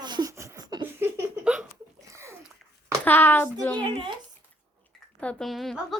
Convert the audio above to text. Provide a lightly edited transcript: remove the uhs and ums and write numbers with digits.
Tadım. Karıştırıyoruz. Tadım. Baba.